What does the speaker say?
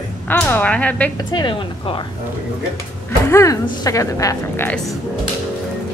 Oh, I had baked potato in the car. We can go get it. Let's check out the bathroom, guys.